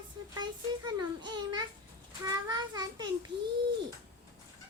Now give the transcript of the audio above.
ไปซื้อขนมเองนะเพราะว่าฉันเป็นพี่